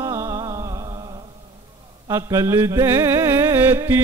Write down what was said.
अकल देती।